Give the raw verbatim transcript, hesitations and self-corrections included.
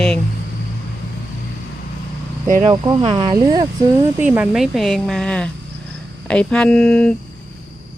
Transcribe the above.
ง แต่เราก็หาเลือกซื้อที่มันไม่แพงมา ไอ้พัน